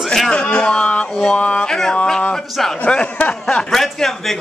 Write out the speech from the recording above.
Wah, wah, wah. Cut this out. Brett's gonna have a big